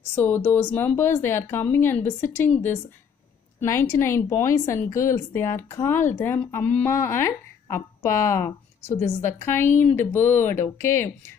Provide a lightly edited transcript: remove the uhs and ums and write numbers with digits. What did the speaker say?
So those members, they are coming and visiting this 99 boys and girls. They are called them Amma and Appa. So this is the kind word, okay.